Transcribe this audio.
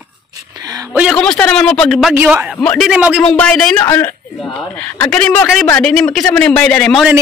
Unya, kumusta naman mo pag bagyo? Di ni mo imong bayad ay no? Ang kanin mo kani ba? Di ni kisa man yung bayad ani? Mao na ni.